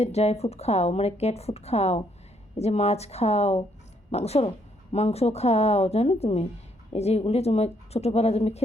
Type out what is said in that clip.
Dry fruit খাও, মানে cat food খাও, এই যে মাছ খাও, মাংস মাংস খাও, জানো তুমি? এই যে এগুলি তোমার ছোটোবেলা তুমি।